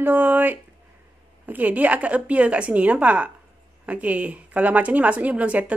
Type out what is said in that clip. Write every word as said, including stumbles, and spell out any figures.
Download. Okey, dia akan appear kat sini, nampak? Okey, kalau macam ni maksudnya belum settle.